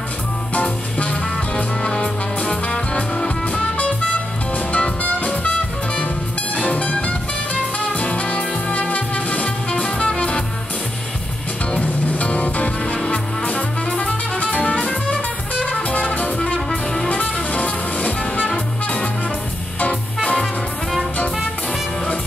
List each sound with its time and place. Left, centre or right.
0.6 s music: left
1.8 s music: left
4.6 s music: left
6.5 s music: left
12.1 s music: left
14.4 s music: left
16.3 s brass instrument: left
17.1 s music: left